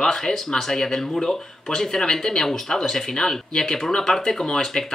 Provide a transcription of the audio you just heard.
Salvajes, más allá del muro, pues sinceramente me ha gustado ese final, ya que por una parte como espectador